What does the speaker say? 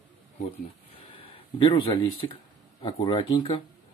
Вот она. Беру за листик, аккуратненько.